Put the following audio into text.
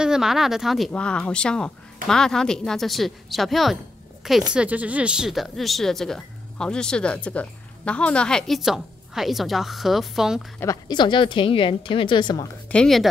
这是麻辣的汤底，哇，好香哦！麻辣汤底，那这是小朋友可以吃的，就是日式的这个，好，日式的这个。然后呢，还有一种叫和风，哎不，一种叫做田园，田园这是什么？田园的。